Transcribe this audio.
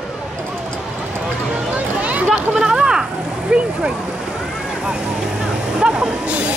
Is that coming out of that? Green tree? Is that coming?